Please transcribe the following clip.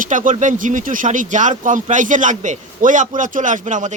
চেষ্টা করবেন জিমিচু শাড়ি যার কম প্রাইসে লাগবে ওই আপুরা চলে আসবেন আমাদের।